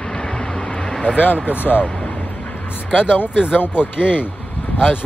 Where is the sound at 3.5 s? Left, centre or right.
Left.